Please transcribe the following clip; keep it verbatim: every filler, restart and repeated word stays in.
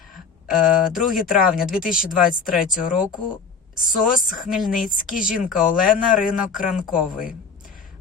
Е, друге травня дві тисячі двадцять третього року. СОС Хмельницький, жінка Олена, ринок ранковий.